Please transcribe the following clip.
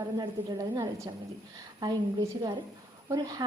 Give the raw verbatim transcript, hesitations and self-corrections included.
നടത്തിയിട്ടുള്ളതെന്ന് ആലോചിച്ചാൽ മതി. ആ ഇംഗ്ലീഷുകാരൻ ഒരു.